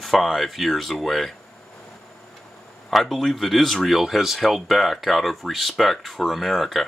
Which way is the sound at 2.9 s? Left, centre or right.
Centre.